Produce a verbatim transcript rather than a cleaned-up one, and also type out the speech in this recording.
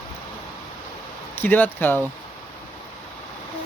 কি দিয়ে ভাত খাও?